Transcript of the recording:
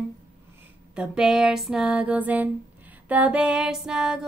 The bear snuggles in, the bear snuggles.